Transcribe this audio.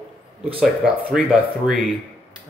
Looks like about 3 by 3.